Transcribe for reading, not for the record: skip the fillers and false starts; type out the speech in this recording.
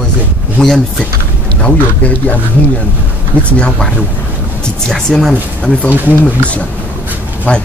Sɛ wo ho yɛ me fɛ na woyɛ ɔbaa bi a mehu yɛ no, mɛtumi aware wo. Titi aseɛ ma me na mefa nko m'abusua. Why?